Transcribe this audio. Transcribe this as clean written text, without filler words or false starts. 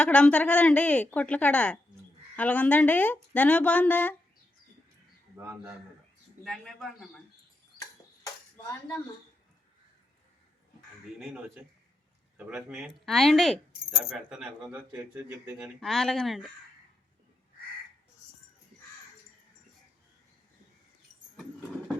అక్కడ అమ్ముతారు కదండి కొట్ల కాడ, అలాగుందండి. దాని బాగుందా? బాగుంది దాని మీద. దాని మీద బాగుందమ్మా. బాగుందమ్మా. దీని నువ్వు వచ్చి సుబ్బలక్ష్మి. ఆయండి. దా పెడతాను, ఎలాగుందో చేర్చి చెప్తే కానీ. అలాగేనండి.